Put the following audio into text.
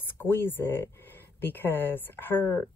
Squeezit because her